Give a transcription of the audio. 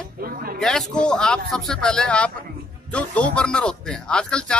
Gas को आप सबसे पहले आप जो दो बर्नर होते हैं, आजकल चार।